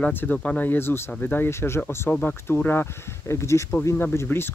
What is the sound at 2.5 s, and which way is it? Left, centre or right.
Speech, left.